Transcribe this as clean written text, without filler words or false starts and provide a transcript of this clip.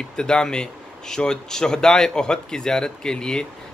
इब्तिदा में शुहदाए उहद की ज़ियारत के लिए।